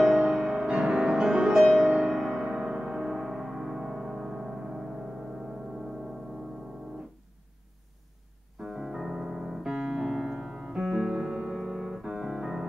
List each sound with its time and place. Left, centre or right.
0.0 s music: centre
0.5 s music: centre
0.7 s music: centre
8.6 s piano: centre